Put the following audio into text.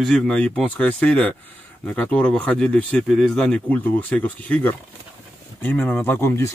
Эксклюзивная японская серия, на которой выходили все переиздания культовых сеговских игр. Именно на таком диске.